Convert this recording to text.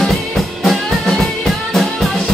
Hey, I know I